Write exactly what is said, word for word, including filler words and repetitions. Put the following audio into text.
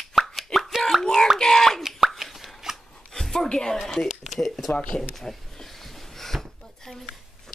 It's not working! Forget it. It's, it's walking inside. What time is it?